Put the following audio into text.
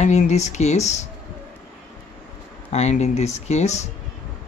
And in this case.